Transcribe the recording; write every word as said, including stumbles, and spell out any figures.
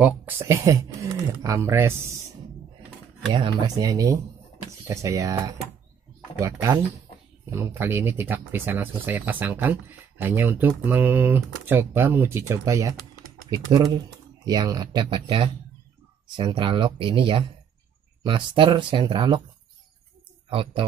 Box eh armrest ya, armrestnya ini sudah saya buatkan, namun kali ini tidak bisa langsung saya pasangkan, hanya untuk mencoba menguji coba ya fitur yang ada pada central lock ini ya, master central lock auto.